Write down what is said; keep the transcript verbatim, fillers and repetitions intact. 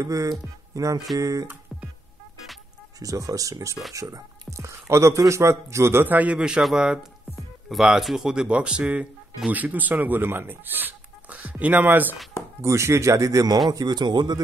این هم که چیز خاصی نیست. شده آداپتورش باید جدا تهیه بشود و توی خود box گوشی دوستان گل من نیست. اینم از گوشی جدید ما که بهتون قول داده.